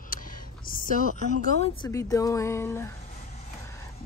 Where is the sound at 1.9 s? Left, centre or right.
Centre.